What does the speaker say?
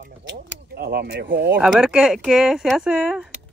A lo mejor. A ver qué se hace.